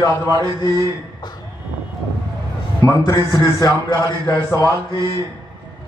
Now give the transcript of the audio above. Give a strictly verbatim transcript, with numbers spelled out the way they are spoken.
राजवाड़े जी, मंत्री श्री श्याम बिहारी जायसवाल जी।